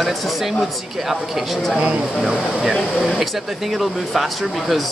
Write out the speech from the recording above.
And it's the same with ZK applications, I believe, you know? Yeah. Except I think it'll move faster because